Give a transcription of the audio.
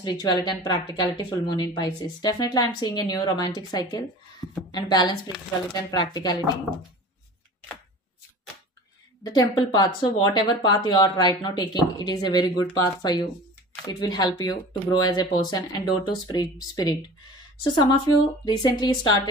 Spirituality and practicality, full moon in Pisces. Definitely I am seeing a new romantic cycle and balance spirituality and practicality. The temple path. So whatever path you are right now taking, it is a very good path for you. It will help you to grow as a person and door to spirit. So some of you recently started.